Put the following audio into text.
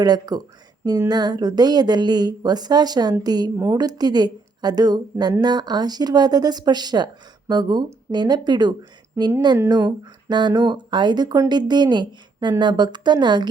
ಬೆಳಕು. ನಿನ್ನ ಹೃದಯದಲ್ಲಿ ಹೊಸ ಶಾಂತಿ ಮೂಡುತ್ತಿದೆ. ಅದು ನನ್ನ ಆಶೀರ್ವಾದದ ಸ್ಪರ್ಶ. ಮಗು, ನೆನಪಿಡು, ನಿನ್ನನ್ನು ನಾನು ಆಯ್ದುಕೊಂಡಿದ್ದೇನೆ ನನ್ನ ಭಕ್ತನಾಗಿ.